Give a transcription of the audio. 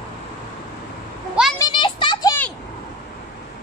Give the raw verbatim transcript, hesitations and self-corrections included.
One minute starting.